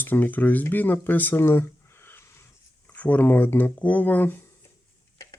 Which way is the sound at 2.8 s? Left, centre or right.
Left.